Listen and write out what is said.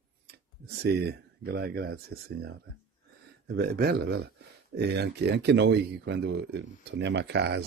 Sì, grazie Signore. È bella, bella. E anche noi quando torniamo a casa.